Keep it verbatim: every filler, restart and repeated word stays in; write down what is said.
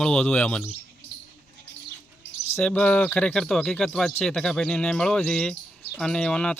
મળવો જોઈએ અમને. સાહેબ, ખરેખર તો હકીકત વાત છે, તખાભાઈને ન્યાય મળવો જોઈએ અને ઓના.